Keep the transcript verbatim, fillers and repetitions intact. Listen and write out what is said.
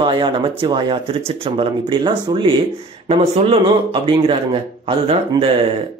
நமச்சிவாயா, திருச்சிற்றம்பலம் இப்படி எல்லாம் சொல்லி நம்ம சொல்லணும் அப்படிங்கிறாருங்க. அதுதான் இந்த.